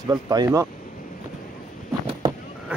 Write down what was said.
بالنسبة للطعيمه.